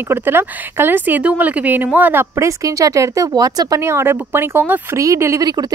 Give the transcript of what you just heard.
கொடுத்துடலாம். கலர்ஸ் எது உங்களுக்கு வேணுமோ அதை அப்படியே ஸ்க்ரீன்ஷாட் எடுத்து வாட்ஸ்அப் பண்ணி ஆர்டர் புக் பண்ணிக்கோங்க. ஃப்ரீ டெலிவரி கொடுத்து.